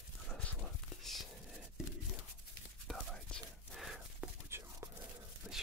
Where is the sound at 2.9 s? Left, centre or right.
Centre.